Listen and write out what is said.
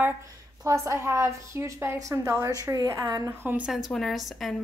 Plus I have huge bags from Dollar Tree and HomeSense Winners and